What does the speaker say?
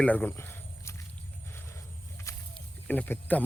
இருக்கணும். என்ன பெத்த.